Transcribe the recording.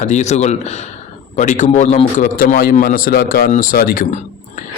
ഹദീസുകൾ പഠിക്കുമ്പോൾ നമുക്ക് വ്യക്തമായും മനസ്സിലാക്കാൻ സാധിക്കും.